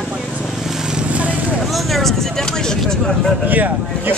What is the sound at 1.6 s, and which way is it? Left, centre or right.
Speech, centre.